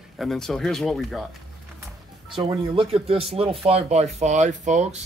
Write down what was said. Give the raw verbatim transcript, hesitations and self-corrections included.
And then so here's what we got. So when you look at this little five by five, folks,